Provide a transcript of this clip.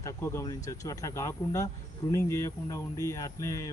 తక్కువ గమనించవచ్చు. అట్లా కాకుండా ప్రూనింగ్ చేయకుండా ఉండి అట్లనే.